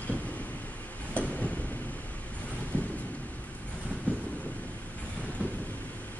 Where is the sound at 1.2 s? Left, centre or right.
Left.